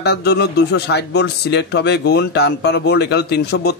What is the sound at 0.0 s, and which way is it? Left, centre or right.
Speech, left.